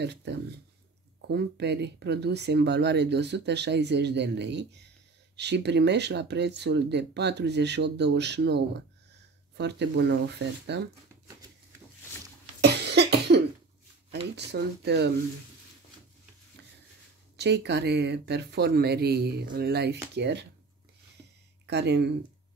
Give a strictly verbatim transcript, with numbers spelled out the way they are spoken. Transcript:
Cumperi produse în valoare de o sută șaizeci de lei și primești la prețul de patruzeci și opt douăzeci și nouă. Foarte bună ofertă. Aici sunt um, cei care performerii în Life Care, care